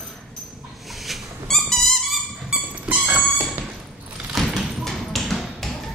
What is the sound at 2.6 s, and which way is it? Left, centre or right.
Music, right.